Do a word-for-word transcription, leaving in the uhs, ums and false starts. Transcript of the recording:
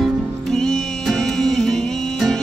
Please.